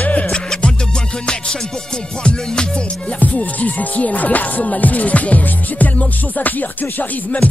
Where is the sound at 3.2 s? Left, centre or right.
Left.